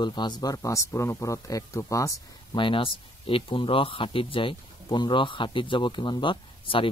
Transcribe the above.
গ'ল 5 বাৰ, 5 পূৰণ ওপৰত 1টো 5 মাইনাছ এই 15 60ত যায়, 15 60ত যাব কিমান বাৰ? 4।